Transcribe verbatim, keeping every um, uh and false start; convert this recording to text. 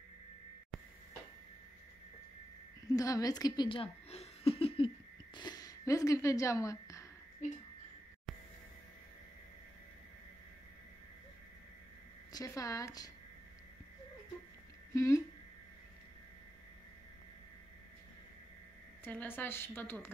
Da, vezi că e pe geam. Vezi că e pe geam, mă. Uite. Ce faci? Hmm? Te lăsași bătut.